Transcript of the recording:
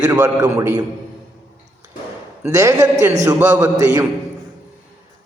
எதிர்பார்க்க முடியும்? தேகத்தின் சுபாவத்தையும்.